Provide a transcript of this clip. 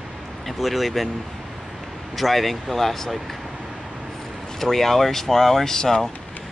I've literally been driving the last like 3 hours, 4 hours, so.